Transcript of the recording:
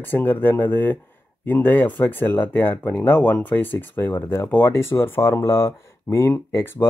எக்ஸுங்கிறது என்னது? இந்த எஃப்எக்ஸ் எல்லாத்தையும் ஆட் பண்ணிங்கன்னா 1565 வருது. அப்போ what is your formula? Mean x bar.